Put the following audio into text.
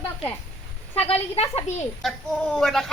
ছাগলীকেইটা চাবি। একো এটা।